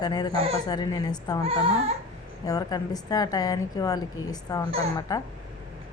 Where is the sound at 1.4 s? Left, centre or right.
Right.